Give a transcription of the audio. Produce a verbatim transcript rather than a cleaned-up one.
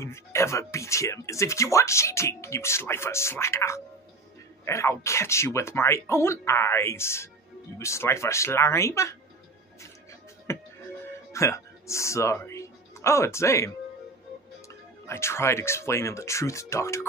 Ever beat him is if you are cheating, you Slifer slacker. And I'll catch you with my own eyes, you Slifer slime. Sorry. Oh, it's Zane. I tried explaining the truth to Doctor